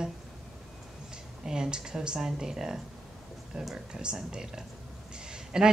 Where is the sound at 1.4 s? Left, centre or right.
Centre.